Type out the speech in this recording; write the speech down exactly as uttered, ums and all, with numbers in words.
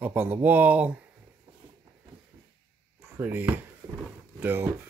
Up on the wall. Pretty dope.